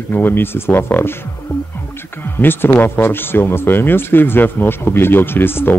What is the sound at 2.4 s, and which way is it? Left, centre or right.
Speech, left.